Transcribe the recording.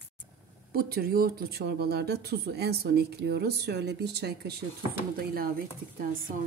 Bu tür yoğurtlu çorbalarda tuzu en son ekliyoruz. Şöyle bir çay kaşığı tuzumu da ilave ettikten sonra.